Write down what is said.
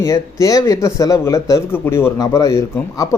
நீங்கள் தேவையற்ற செலவுகளை தவிர்க்கக்கூடிய ஒரு நபராக இருக்கணும். அப்போ.